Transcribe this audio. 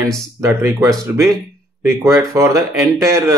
That requires to be required for the entire